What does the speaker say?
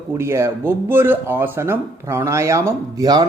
கூடிய ஒவ்வொரு ஆசனம், பிராணாயாமம், தியானம்.